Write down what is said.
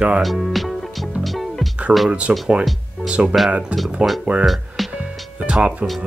Got corroded so bad to the point where the top of